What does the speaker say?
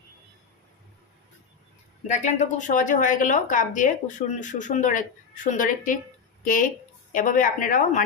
দেখলেন তো খুব সহজে হয়ে গেল কাপ দিয়ে খুব সুন্দর একটি কেক। এভাবে আপনারাও।